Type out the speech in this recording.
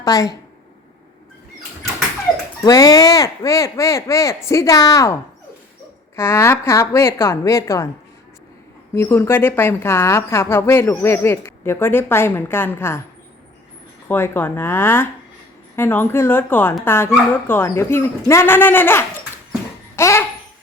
ไป Wait, wait, wait, wait, sit down. ครับครับ wait ก่อน wait ก่อน มีคุณก็ได้ไปเหมือนครับครับครับ wait ลูก wait, wait เดี๋ยวก็ได้ไปเหมือนกันค่ะ คอยก่อนนะ ให้น้องขึ้นรถก่อน ตาขึ้นรถก่อน เดี๋ยวพี่แน่แน่แน่แน่แน่เอ๊ะ